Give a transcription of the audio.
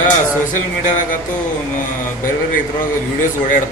Social ಮೀಡಿಯಾದಾಗಂತೂ ಬೇರೆ ಬೇರೆ ಇದ್ರೊಳಗೆ ವೀಡಿಯೋಸ್ ಓಡಾಡ್ತಾವೆ.